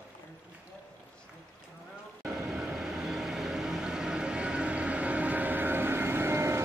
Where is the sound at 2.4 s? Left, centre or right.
Centre; by 6.6 s right.